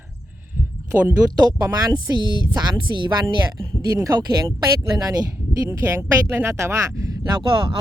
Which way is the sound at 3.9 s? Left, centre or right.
Right.